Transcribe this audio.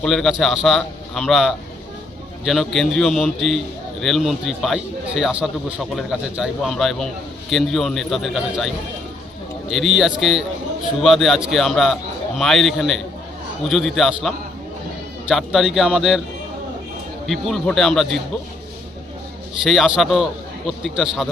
সকলের কাছে আশা, আমরা যেন কেন্দ্রীয় মন্ত্রী, রেলমন্ত্রী পাই, সেই আশাটুকু সকলের কাছে চাইবো আমরা এবং কেন্দ্রীয় নেতাদের কাছে চাইব। এরই আজকে সুবাদে আজকে আমরা মায়ের এখানে পুজো দিতে আসলাম। 4 তারিখে আমাদের বিপুল ভোটে আমরা জিতব, সেই আশাটাও প্রত্যেকটা সাধারণ।